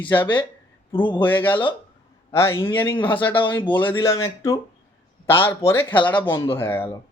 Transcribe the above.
হিসাবে প্রুভ হয়ে গেল। হ্যাঁ, ইঞ্জিনিয়ারিং ভাষাটাও আমি বলে দিলাম একটু, তারপরে খেলাটা বন্ধ হয়ে গেল।